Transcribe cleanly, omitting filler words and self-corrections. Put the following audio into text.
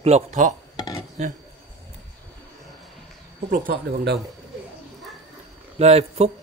Lộc thọ nhé. Phúc lộc thọ đều bằng đồng. Đây, phúc.